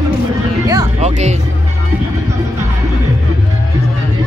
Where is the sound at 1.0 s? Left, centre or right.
Right.